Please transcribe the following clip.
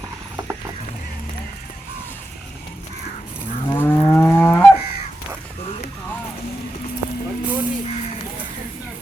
(no speech)